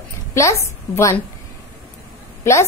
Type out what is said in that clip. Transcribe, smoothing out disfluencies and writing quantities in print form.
plus 1 plus.